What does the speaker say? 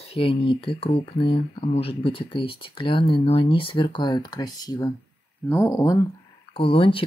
Фианиты крупные, а может быть это и стеклянные, но они сверкают красиво. Но он кулончик.